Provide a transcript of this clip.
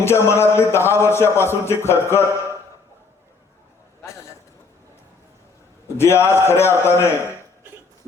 तुमच्या मनातली 10 वर्षापासूनची खदखद जी आज खऱ्या अर्थाने.